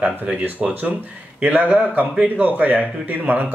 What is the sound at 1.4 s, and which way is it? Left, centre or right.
Speech, right.